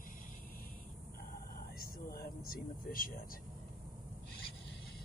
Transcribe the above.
I still haven't seen the fish yet.